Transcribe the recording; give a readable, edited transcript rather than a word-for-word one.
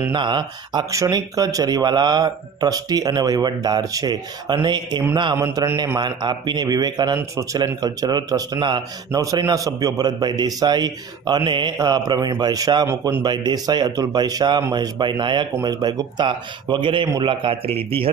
ના આક્ષણિક ચરીવાલા ટ્રસ્ટી અને વહીવટદાર છે અને એમના આમંત્રણને માન આપીને વિવેકાનંદ social and cultural ટ્રસ્ટના નવસારીના સભ્યો ભરતભાઈ દેસાઈ અને પ્રવીણભાઈ શાહ, મુકુંદભાઈ દેસાઈ, અતુલભાઈ શાહ, મહેશભાઈ નાયક, ઉમેશભાઈ ગુપ્તા વગેરે મુલાકાત લીધી હતી.